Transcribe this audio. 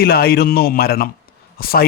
ായിരുന്നു മരണം.